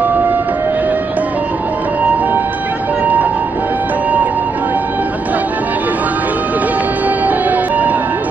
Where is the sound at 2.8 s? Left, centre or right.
Right.